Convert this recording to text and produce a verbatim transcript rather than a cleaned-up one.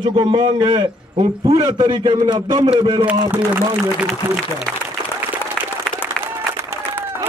जो मांग है वो पूरे तरीके में दम रे बेलो आप ये मांग है जो पूरी करे।